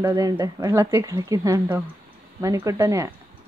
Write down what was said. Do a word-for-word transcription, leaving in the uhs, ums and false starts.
അതേണ്ട് വെള്ളത്തിൽ കളിക്കുന്നുണ്ടോ മണിക്കുട്ടനെ.